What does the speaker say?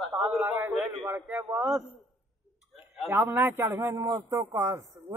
ताल लगाए लेल बड़के बस, अब ना चढ़बे मोर तो कस।